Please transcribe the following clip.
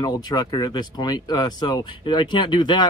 Old trucker at this point, so I can't do that.